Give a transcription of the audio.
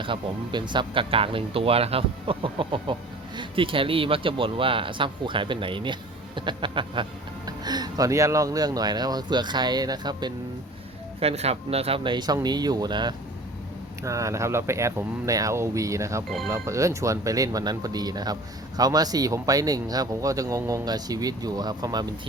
นะครับผมเป็น sup กากๆหนึ่งตัวนะครับ ที่ carry มักจะบ่นว่า sup กูหายไปไหนเนี่ย ขออนุญาตลอกเรื่องหน่อยนะครับเผื่อใครนะครับเป็น แฟนคลับนะครับในช่องนี้อยู่นะ นะครับเราไป add ผมใน ROV นะครับผมแล้วเผอิญชวนไปเล่นวันนั้นพอดีนะครับเขามา4ผมไป1ครับผมก็จะงงๆกับชีวิตอยู่ครับเข้ามาเป็นที